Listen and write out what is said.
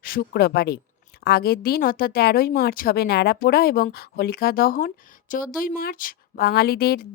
শুক্রবারে। আগের দিন অর্থাৎ 13ই মার্চ হবে ন্যাড়াপোড়া এবং হোলিকা দহন। 14ই মার্চ বাঙালিদের